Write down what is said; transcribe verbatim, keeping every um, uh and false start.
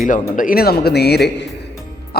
Feel ആവുന്നുണ്ട്. ഇനി നമുക്ക് നേരെ.